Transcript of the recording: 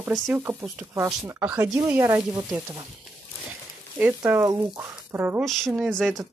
Попросил капусту квашеную. А ходила я ради вот этого. Это лук пророщенный. За этот